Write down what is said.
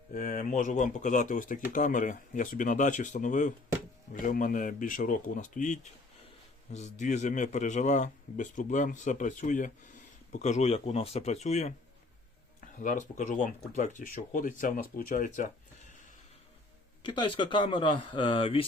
Можу вам показати ось такі камери. Я собі на дачі встановив. Вже в мене більше року вона стоїть. З дві зими пережила, без проблем, все працює. Покажу, як воно все працює. Зараз покажу вам в комплекті, що входить. Це у нас виходить китайська камера.